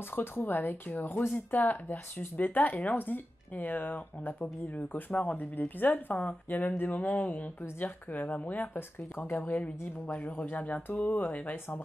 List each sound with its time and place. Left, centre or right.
0.1 s speech: left
9.4 s a woman's voice: left